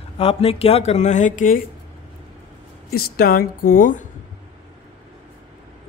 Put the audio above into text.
आपने क्या करना है कि इस टांग को।